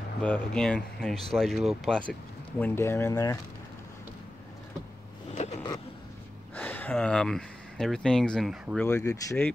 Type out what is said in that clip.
But again, you slide your little plastic wind dam in there. Everything's in really good shape.